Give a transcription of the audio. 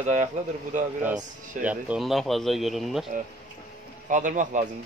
Dayaklıdır. Bu da biraz şeydi. Yattığından fazla görünmez. Evet. Kaldırmak lazım.